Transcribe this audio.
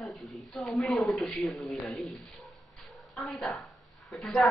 Aggio ditto, 1.800.000 lire. 'A metà.